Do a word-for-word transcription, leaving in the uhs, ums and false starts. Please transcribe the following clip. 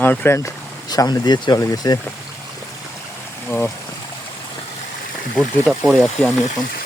আমার ফ্রেন্ড সামনে দিয়ে চলে গেছে। ও, বুট জুতা পরে আছি আমি এখন।